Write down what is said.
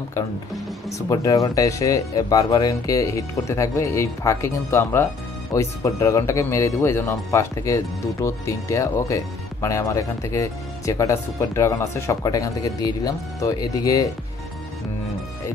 কারণ সুপার ড্রাগনটা এসে বারবারিয়ানকে হিট করতে থাকবে। এই ফাঁকে কিন্তু আমরা ওই সুপার ড্রাগনটাকে মেরে দেবো। এই জন্য পাশ থেকে দুটো তিনটে, ওকে, মানে আমার এখান থেকে যে কটা সুপার ড্রাগন আছে সব কটা এখান থেকে দিয়ে দিলাম। তো এদিকে।